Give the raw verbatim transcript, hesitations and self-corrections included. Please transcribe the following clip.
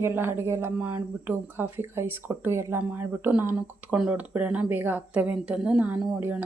ಎಲ್ಲ ಅಡುಗೆ ಎಲ್ಲ ಮಾಡಿಬಿಟ್ಟು, ಕಾಫಿ ಕಾಯಿಸ್ಕೊಟ್ಟು ಎಲ್ಲ ಮಾಡಿಬಿಟ್ಟು, ನಾನು ಕುತ್ಕೊಂಡು ಹೊಡೆದು ಬಿಡೋಣ, ಬೇಗ ಆಗ್ತವೆ ಅಂತಂದು ನಾನು ಹೊಡೆಯೋಣ.